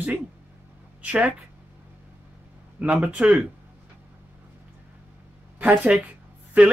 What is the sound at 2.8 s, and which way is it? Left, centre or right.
Speech, centre.